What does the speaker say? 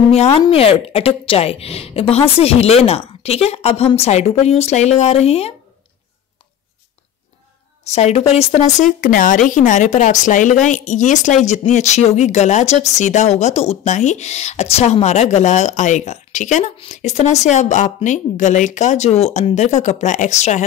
दरमियान में अटक जाए, वहाँ से हिले ना, ठीक है। अब हम साइडों पर यूँ सिलाई लगा रहे हैं। साइडों पर इस तरह से किनारे किनारे पर आप सिलाई लगाएं। ये सिलाई जितनी अच्छी होगी, गला जब सीधा होगा तो उतना ही अच्छा हमारा गला आएगा, ठीक है ना। इस तरह से अब आपने गले का जो अंदर का कपड़ा एक्स्ट्रा है।